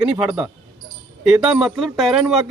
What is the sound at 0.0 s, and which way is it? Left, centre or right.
Speech, centre.